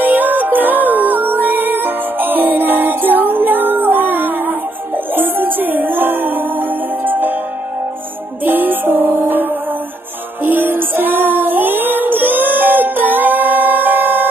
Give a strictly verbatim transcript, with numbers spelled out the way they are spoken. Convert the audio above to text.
You're going, and I don't know why. But listen to your heart before you tell him goodbye.